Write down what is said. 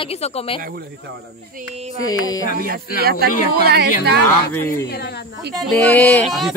Quiso comer. La Julia sí estaba también. Sí, Sí. Sí, hasta cruda está. Sí.